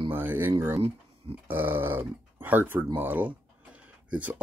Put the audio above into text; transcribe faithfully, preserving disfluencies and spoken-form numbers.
My Ingram uh, Hartford model. It's